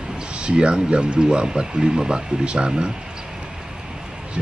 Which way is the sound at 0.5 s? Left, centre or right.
Right.